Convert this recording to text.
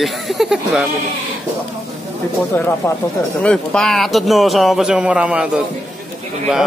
Mbah Amin. Dipoto ora patut. Wih, patut no, sapa sing ngomong ora patut. Mbah.